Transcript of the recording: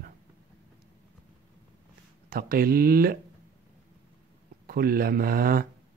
تقل كلما.